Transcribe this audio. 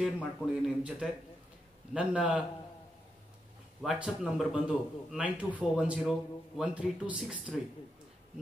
Share ಮಾಡ್ಕೊಂಡಿದ್ದೀನಿ ನಿಮ್ಮ ಜೊತೆ. ನನ್ನ ವಾಟ್ಸಪ್ ನಂಬರ್ ಬಂದು 9241013263.